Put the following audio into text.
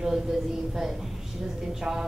Really busy, but she does a good job.